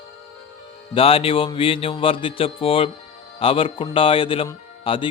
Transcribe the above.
ധാന്യവും വീഞ്ഞും വർദ്ധിച്ചപ്പോൾ അവർക്കുണ്ടായതിലും.